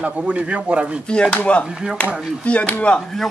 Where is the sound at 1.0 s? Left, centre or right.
Centre.